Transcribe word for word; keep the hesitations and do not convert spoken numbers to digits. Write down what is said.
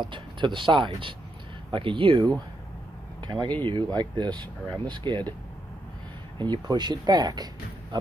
To the sides, like a U, kind of like a U, like this, around the skid, and you push it back.